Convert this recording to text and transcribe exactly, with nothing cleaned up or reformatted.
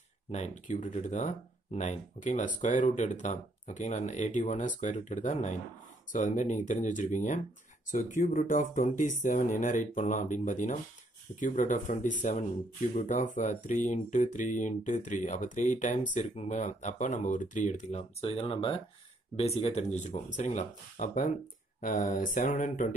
Nine. Cube root எடுத்தால் nine. ஓகேங்களா? Square root எடுத்தா, ஓகேங்களா, எயிட்டி ஒன்னை ஸ்கொயர் ரூட் எடுத்தால் நைன். ஸோ அதுமாதிரி நீங்கள் தெரிஞ்சு வச்சுருப்பீங்க. So cube root of twenty seven என்ன ரைட் பண்ணலாம் அப்படின்னு பார்த்தீங்கன்னா, cube root of twenty seven, cube root of three into three into three. அப்போ த்ரீ டைம்ஸ் இருக்குங்க. அப்போ நம்ம ஒரு த்ரீ எடுத்துக்கலாம். ஸோ இதெல்லாம் நம்ம பேசிக்காக தெரிஞ்சு வச்சுருப்போம். சரிங்களா? அப்போ seven hundred twenty.